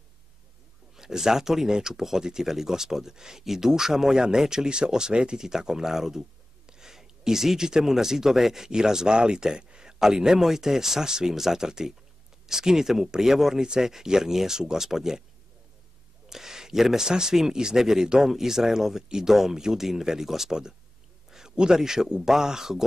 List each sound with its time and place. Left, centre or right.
0.9 s speech: centre
16.3 s speech: centre
21.3 s a sound: centre
21.5 s speech: centre